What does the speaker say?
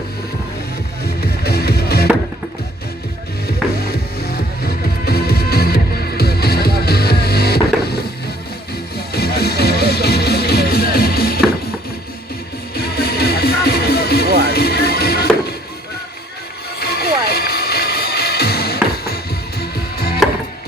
Squad.